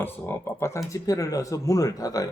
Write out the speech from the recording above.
빳빳한 지폐를 넣어서 문을 닫아요.